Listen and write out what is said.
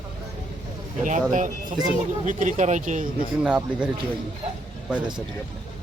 म्हणजे आता सध्या मग विक्री करायची? विक्री नाही, आपली घरी ठेवायची फायद्यासाठी आपल्या.